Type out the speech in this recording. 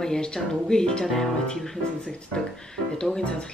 Ярьж байгаа үгээ хэлж байгаа аймар цэвэрхэн сонсогддог. Тэгээ дууг нь сонсох.